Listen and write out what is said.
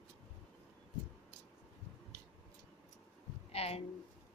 And